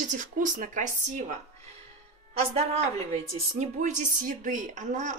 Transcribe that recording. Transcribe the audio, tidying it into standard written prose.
Вкусно, красиво. Оздоравливайтесь, не бойтесь еды. Она